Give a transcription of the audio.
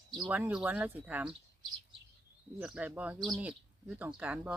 You want, you want แล้วสิถาม you อยากได้บ่ You need, you ต้องการบ่